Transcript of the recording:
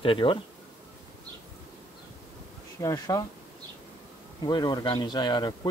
Interior. Și așa voi reorganiza iară.